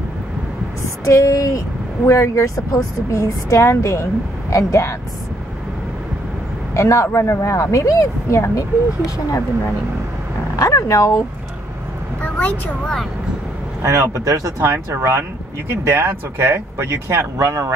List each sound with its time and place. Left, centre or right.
1.0 s a woman's voice: left
6.7 s a woman's voice: left
10.5 s a woman's voice: left
12.2 s vehicle: left
13.8 s speech: right